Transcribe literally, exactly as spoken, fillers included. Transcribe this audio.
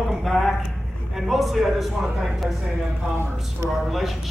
Welcome back. And mostly I just want to thank Texas A and M Commerce for our relationship.